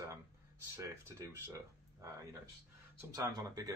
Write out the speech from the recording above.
safe to do so. You know, it's sometimes on a bigger